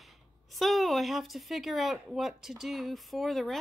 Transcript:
So I have to figure out what to do for the rest.